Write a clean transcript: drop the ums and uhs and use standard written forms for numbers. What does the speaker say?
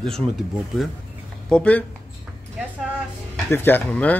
Ντύσουμε την Πόπη. Πόπη. Γεια σας. Τι φτιάχνουμε;